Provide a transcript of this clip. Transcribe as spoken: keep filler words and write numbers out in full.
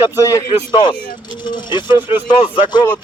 Це є Христос. Ісус Христос заколотий.